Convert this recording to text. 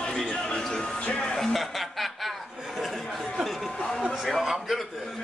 Comedian for YouTube. See, I'm good at this.